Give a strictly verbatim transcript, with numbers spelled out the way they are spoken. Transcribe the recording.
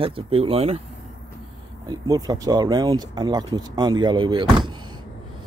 Protective boot liner, mud flaps all round and lock nuts on the alloy wheels.